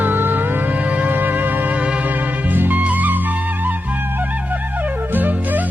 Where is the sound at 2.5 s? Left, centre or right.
Right.